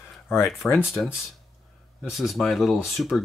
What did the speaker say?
All right, for instance, this is my little super